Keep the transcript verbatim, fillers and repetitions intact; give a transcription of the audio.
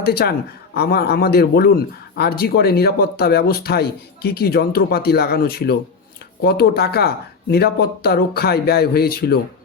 চান আমা আমাদের বলুন, আরজি করে নিরাপত্তা ব্যবস্থায় কী কী যন্ত্রপাতি লাগানো ছিল, কত টাকা নিরাপত্তা রক্ষায় ব্যয় হয়েছিল?